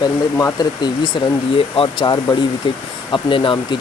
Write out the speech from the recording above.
में मात्र 23 रन दिए और 4 बड़ी विकेट अपने नाम की।